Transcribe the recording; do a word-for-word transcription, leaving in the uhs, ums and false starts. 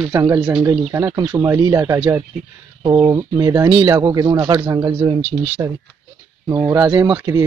ځنګل ځنګلي که نه، کوم شمالي علاقه جات دي او میداني علاقو کې دونه غټ ځنګل زه وایم چې نشته دی. نو راځئ مخکې.